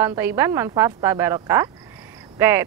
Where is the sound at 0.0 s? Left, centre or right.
Centre.